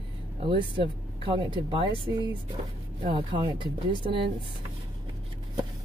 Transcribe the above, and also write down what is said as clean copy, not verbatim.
A list of cognitive biases, cognitive dissonance.